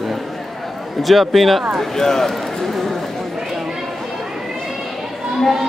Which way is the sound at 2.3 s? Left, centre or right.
Centre.